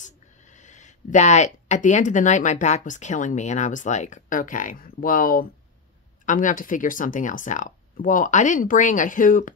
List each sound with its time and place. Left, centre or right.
0.0 s speech: left